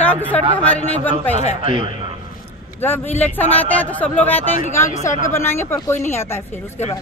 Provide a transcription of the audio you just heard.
गांव की सड़कें हमारी नहीं बन पाई है। जब इलेक्शन आते हैं तो सब लोग आते हैं कि गांव की सड़कें बनाएंगे, पर कोई नहीं आता है फिर उसके बाद।